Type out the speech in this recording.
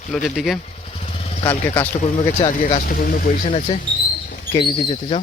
লজের দিকে। কালকে কাষ্টকর্ম গেছে, আজকে কাষ্টকর্মের পজিশন আছে, কেউ যদি যেতে চাও।